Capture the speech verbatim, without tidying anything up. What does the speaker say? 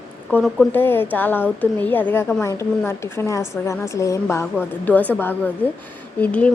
కొనుక్కుంటే చాలా అవుతున్నాయి. అది కాక మా ఇంటి ముందు టిఫిన్ వేస్తుంది కానీ అసలు ఏం బాగోదు, దోశ బాగోదు, ఇడ్లీ.